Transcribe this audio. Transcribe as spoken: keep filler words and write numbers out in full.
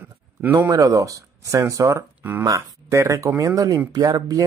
Número dos. Sensor M A F. Te recomiendo limpiar bien.